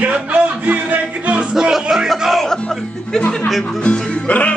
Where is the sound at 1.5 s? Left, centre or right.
Centre.